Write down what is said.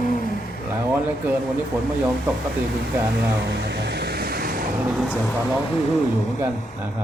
ร้อนเหลือเกินวันนี้ฝนไม่ยอมตกก็ตีบึงการเรานะครับ ผมก็ได้ยินเสียงฟ้าร้องฮือๆอยู่เหมือนกันนะครับ